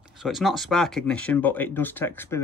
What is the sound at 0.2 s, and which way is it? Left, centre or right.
Speech, centre.